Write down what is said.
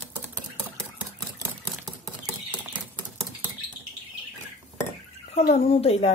Kalan unu da ilave.